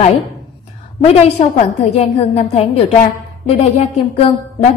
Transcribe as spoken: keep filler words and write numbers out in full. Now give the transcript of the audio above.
Mới đây, sau khoảng thời gian hơn năm tháng điều tra, nữ đại gia Kim Cương đã